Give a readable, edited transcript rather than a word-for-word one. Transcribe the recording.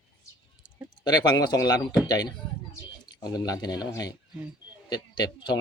ตอนแรกฟังว่า2 ล้านผมตกใจนะ เอาเงินล้านที่ไหนเนาะให้ แต่2